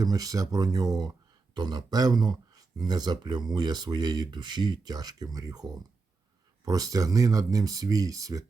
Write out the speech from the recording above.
Про нього, то напевно не заплямує своєї душі тяжким гріхом. Простягни над ним свій святий.